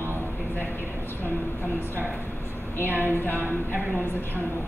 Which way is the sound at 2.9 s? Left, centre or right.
Right.